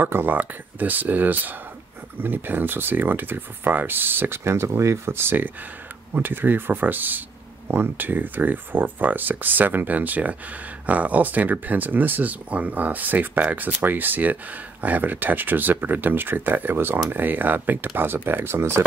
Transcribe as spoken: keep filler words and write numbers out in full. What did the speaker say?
Arcalock. This is many pins. Let's see, one, two, three, four, five, six pins, I believe. Let's see. One, two, three, four, five, one, two, three, four, five, six, seven pins, yeah. Uh, all standard pins, and this is on uh, safe bags. That's why you see it. I have it attached to a zipper to demonstrate that it was on a uh, bank deposit bags on the zipper.